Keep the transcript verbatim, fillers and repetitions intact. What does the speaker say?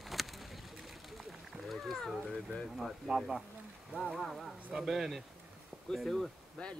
Eh, questo dovrebbe infatti. Va, va. Va, va, va. Sta bene. Questo è uno. Bello.